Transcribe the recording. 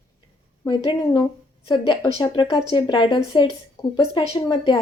मैत्रिणींनो, सध्या अशा प्रकारचे ब्रायडल सेट्स खूपच फॅशनमध्ये.